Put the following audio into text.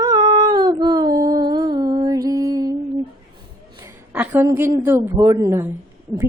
এখন কিন্তু ভোর নয়।